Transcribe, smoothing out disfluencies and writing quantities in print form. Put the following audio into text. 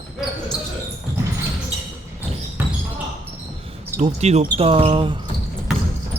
높디 높다.